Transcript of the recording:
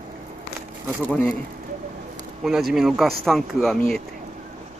あそこにおなじみのガスタンクが見えて。